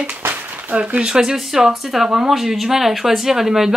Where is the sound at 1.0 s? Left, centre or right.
Right.